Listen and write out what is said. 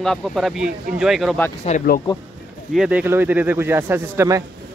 आपको, पर अभी इंजॉय करो बाकी सारे ब्लॉग को। ये देख लो इधर इधर कुछ ऐसा सिस्टम है।